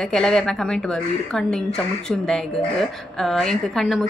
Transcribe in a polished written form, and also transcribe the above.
ಕೆಲವೇರ್ನ comment ಬರು ಇರು ಕಣ್ಣು ಇಂಚ ಮುಚ್ಚುಂದಾಯಗಂದು ಎಂಕ್ ಕಣ್ಣು.